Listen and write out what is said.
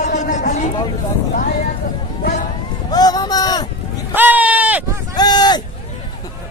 ओ मामा.